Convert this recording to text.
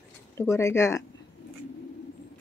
Look what I got.